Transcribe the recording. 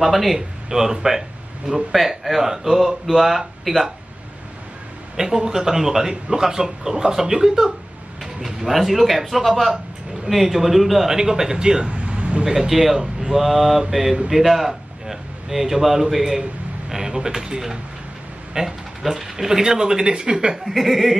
Apa nih? Coba huruf P. Huruf P. Ayo, 1, 2, 3. Kok gua ke tangan dua kali? Lu caps lock juga itu. Nih, gimana sih lu caps lock apa? Nih, coba dulu dah. Nah, ini gua P kecil. Lu P kecil, gua P gede dah. Ya. Nih, coba lu P. Gua P kecil. Lah, ini P kecil apa P gede sih?